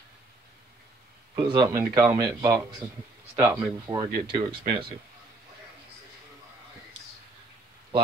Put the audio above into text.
Put something in the comment box and stop me before I get too expensive.